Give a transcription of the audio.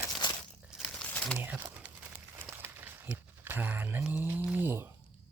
นี่ครับ เห็ดถ่านนะนี่